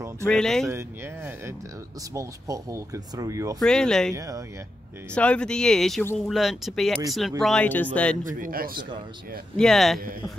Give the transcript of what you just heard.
Really? Everything. Yeah, the smallest pothole can throw you off. Really? Yeah, oh, yeah. So over the years, you've all learnt to be excellent riders then? We've all got scars. Yeah. Yeah.